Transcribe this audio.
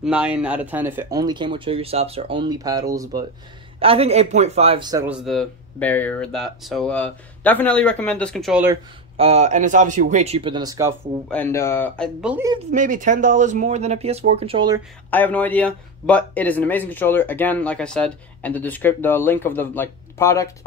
9 out of 10 if it only came with trigger stops or only paddles, but I think 8.5 settles the barrier with that. So definitely recommend this controller. And it's obviously way cheaper than a Scuf, and I believe maybe $10 more than a PS4 controller. I have no idea, but it is an amazing controller. Again, like I said, and the link of the product.